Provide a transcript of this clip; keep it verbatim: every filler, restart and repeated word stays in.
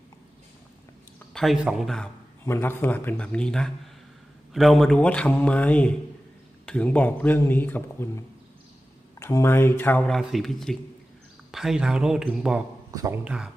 ไพ่สองดาบมันลักษณะเป็นแบบนี้นะ เรามาดูว่าทำไม ถึงบอกเรื่องนี้กับคุณ ทำไมชาวราศีพิจิก ไพ่ทาโร่ถึงบอกสองดาบ